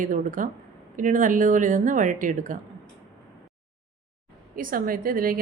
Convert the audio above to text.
ചെയ്ത് കൊടുക്കാം. പിന്നീട് നല്ലതുപോലെ ഇതൊന്ന് വഴറ്റിയെടുക്കാം. ഈ സമയത്ത് ഇതിലേക്ക്